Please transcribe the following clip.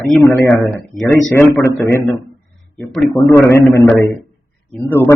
அறியும் நிலையாக எதை செயல்படுத்த வேண்டும், எப்படி கொண்டு வர வேண்டும் என்பதை இந்த.